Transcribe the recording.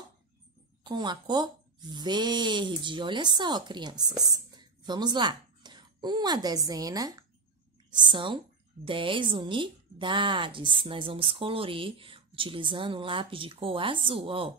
Com a cor verde. Olha só, crianças. Vamos lá. Uma dezena são 10 unidades. Nós vamos colorir utilizando um lápis de cor azul, ó.